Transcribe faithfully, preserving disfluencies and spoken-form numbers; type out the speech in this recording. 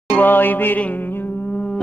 പൂവായി വിരിഞ്ഞു.